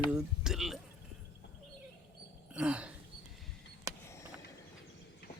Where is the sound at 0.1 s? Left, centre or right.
Centre.